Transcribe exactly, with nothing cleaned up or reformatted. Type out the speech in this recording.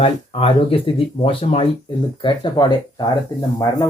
എന്നാൽ ആരോഗ്യസ്ഥിതി മോശമായി എന്ന് കേട്ടപാടെ താരത്തിന്റെ മരണ.